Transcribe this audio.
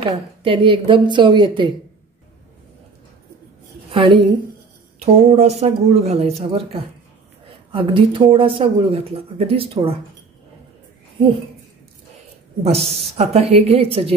का, त्यांनी एकदम चव येते. आणि थोडासा गूळ घालायचा बरं का, अगदी थोडासा गूळ घातला, अगदीच थोडा. बस आता हे घ्यायचं.